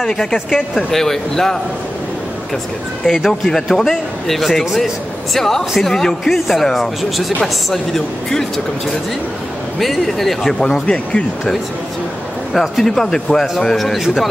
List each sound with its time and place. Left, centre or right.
0.0 s speech: centre
3.1 s a man's voice: centre
9.8 s speech: centre
12.5 s speech: centre
13.9 s a man's voice: centre